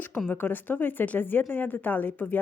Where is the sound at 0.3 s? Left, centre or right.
Left.